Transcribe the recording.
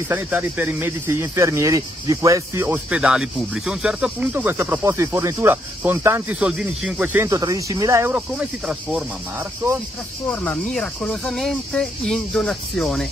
Sanitari per i medici e gli infermieri di questi ospedali pubblici. A un certo punto questa proposta di fornitura con tanti soldini, 513.000 euro, come si trasforma, Marco? Si trasforma miracolosamente in donazione.